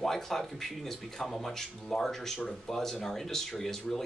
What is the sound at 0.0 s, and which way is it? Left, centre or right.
Speech, centre.